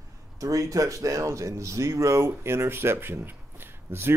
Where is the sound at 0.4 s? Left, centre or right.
Right.